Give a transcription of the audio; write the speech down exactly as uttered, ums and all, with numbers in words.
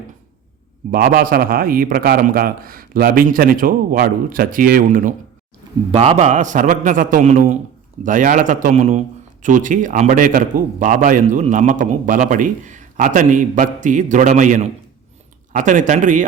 బాబా సలహా ఈ ప్రకారముగా లభించనిచో వాడు చచ్చియే ఉండును. బాబా సర్వజ్ఞతత్వమును దయాళతత్వమును చూచి అంబడేకర్కు బాబా యందు నమ్మకము బలపడి అతని భక్తి దృఢమయ్యెను. అతని తండ్రి.